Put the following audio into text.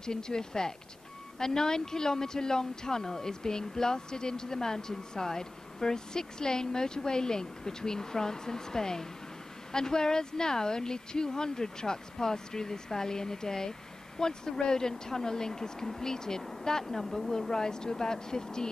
Into effect. A 9-kilometre long tunnel is being blasted into the mountainside for a 6-lane motorway link between France and Spain. And whereas now only 200 trucks pass through this valley in a day, once the road and tunnel link is completed, that number will rise to about